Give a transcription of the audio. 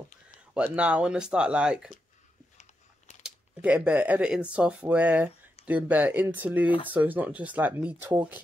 But now I want to start like getting better editing software, doing better interludes, so it's not just like me talking.